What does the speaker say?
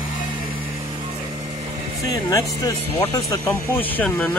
See, next is what is the composition in